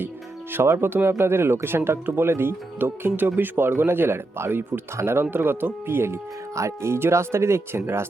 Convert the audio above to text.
সবার প্রথমে আপনাদের লোকেশনটা একটু বলে দিই। দক্ষিণ 24 পরগনা জেলার বারুইপুর থানার অন্তর্গত পিএলি। আর এই যে রাস্তাটি দেখছেন,